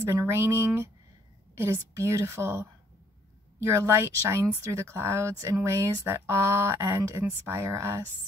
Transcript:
It's been raining. It is beautiful. Your light shines through the clouds in ways that awe and inspire us.